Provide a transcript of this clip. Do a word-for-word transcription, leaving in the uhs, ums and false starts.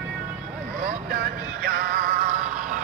Rodalia.